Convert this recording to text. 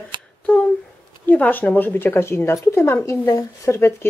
To nieważne, może być jakaś inna. Tutaj mam inne serwetki.